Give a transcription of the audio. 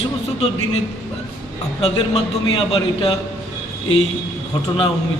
সমস্ত তো দিনে আপনাদের মাধ্যমে আবার এটা এই ঘটনা।